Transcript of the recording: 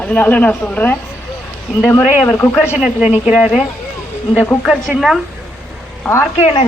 அதனால நான் சொல்கிறேன், இந்த முறை அவர் குக்கர் சின்னத்தில் நிற்கிறாரு. இந்த குக்கர் சின்னம் ஆர்கே.